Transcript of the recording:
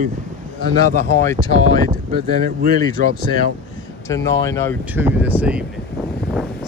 Another high tide, but then it really drops out to 9:02 this evening.